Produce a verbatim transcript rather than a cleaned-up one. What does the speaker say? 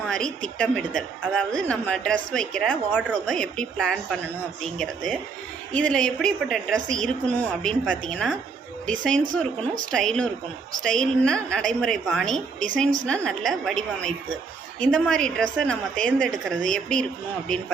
மாதிரி திட்டமிடுதல், அதாவது நம்ம ட்ரெஸ் வைக்கிற வார்ட்ரோபை எப்படி பிளான் பண்ணணும் அப்படிங்கிறது. இதில் எப்படிப்பட்ட ட்ரெஸ் இருக்கணும் அப்படின்னு பார்த்தீங்கன்னா, டிசைன்ஸும் இருக்கணும், ஸ்டைலும் இருக்கணும். ஸ்டைல்னால் நடைமுறை பாணி, டிசைன்ஸ்னால் நல்ல வடிவமைப்பு. இந்த மாதிரி ட்ரெஸ்ஸை நம்ம தேர்ந்தெடுக்கிறது எப்படி இருக்கணும் அப்படின்னு.